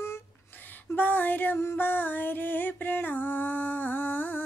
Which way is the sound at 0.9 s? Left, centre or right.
Left.